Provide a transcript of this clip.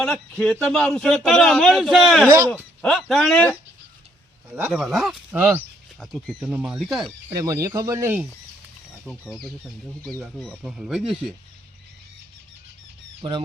પણ આ ખેતર મારું છે. ખેતર અમારું છે. હા? તાણે. અલે વાલા. હા. આ તો ખેતરનો માલિક આવ્યો. અરે, મને ખબર નહીં. આ તો ખબર પડશે કે અંદર શું કર્યું, આ તો આપણો હલવાઈ દેશે. પણ.